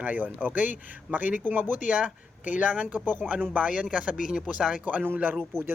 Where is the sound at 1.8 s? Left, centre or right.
Right.